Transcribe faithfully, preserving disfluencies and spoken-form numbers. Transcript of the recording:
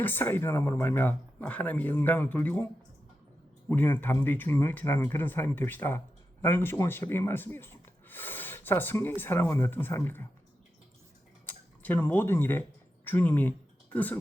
역사가 일어남으로 말미암아 하나님의 영광을 돌리고 우리는 담대히 주님을 전하는 그런 사람이 됩시다 라는 것이 오늘 새벽의 말씀이었습니다. 자, 성령의 사람은 어떤 사람일까요? 저는 모든 일에 주님의 뜻을